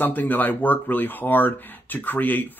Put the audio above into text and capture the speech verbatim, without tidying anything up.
Something that I work really hard to create.